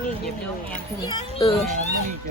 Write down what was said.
เออ